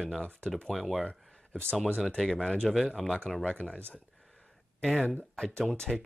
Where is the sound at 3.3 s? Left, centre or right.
Centre.